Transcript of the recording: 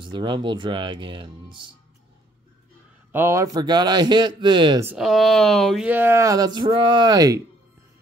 The Rumble Dragons. Oh, I forgot I hit this. Oh, yeah, that's right.